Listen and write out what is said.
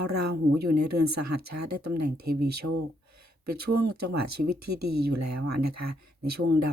ราหูอยู่ในเรือนสหัชชะได้ตำแหน่งเทวีโชค เป็นช่วงจังหวะชีวิตที่ดีอยู่แล้วนะคะในช่วงดาว